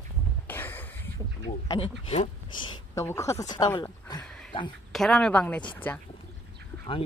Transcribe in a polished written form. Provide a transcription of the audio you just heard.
뭐? 아니, 어? 너무 커서 쳐다볼라. 계란을 박네 진짜. 아니.